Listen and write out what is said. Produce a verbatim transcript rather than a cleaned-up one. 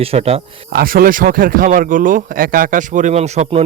বিষয়টা। আসলে শখের খামারগুলো এক আকাশ পরিমাণ স্বপ্ন।